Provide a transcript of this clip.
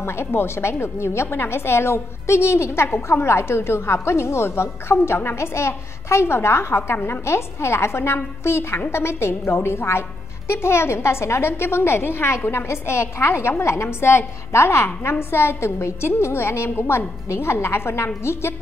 Mà Apple sẽ bán được nhiều nhất với 5SE luôn. Tuy nhiên thì chúng ta cũng không loại trừ trường hợp có những người vẫn không chọn 5SE, thay vào đó họ cầm 5S hay là iPhone 5 phi thẳng tới mấy tiệm độ điện thoại. Tiếp theo thì chúng ta sẽ nói đến cái vấn đề thứ hai của 5SE khá là giống với lại 5C, đó là 5C từng bị chính những người anh em của mình, điển hình là iPhone 5 giết chết.